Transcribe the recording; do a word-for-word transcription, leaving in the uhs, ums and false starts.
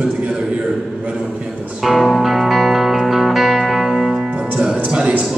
Put together here right on campus. But uh, it's by the Explosion.